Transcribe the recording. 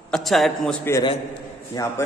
अच्छा एटमॉस्फेयर है यहाँ पर।